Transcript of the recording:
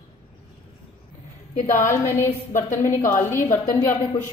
ये दाल मैंने इस बर्तन में निकाल ली। बर्तन भी आपने खुश्क।